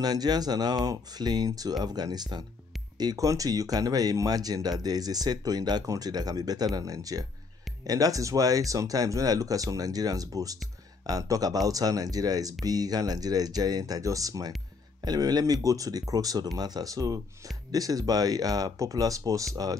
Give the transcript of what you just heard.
Nigerians are now fleeing to Afghanistan, a country you can never imagine that there is a sector in that country that can be better than Nigeria. And that is why sometimes when I look at some Nigerians boast and talk about how Nigeria is big, how Nigeria is giant, I just smile. Anyway, let me go to the crux of the matter. So this is by popular sports